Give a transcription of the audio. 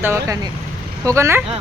ದವಾಖಾನೆ ಹೋಗೋಣ.